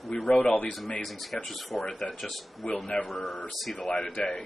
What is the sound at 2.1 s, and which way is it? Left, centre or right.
Speech, centre.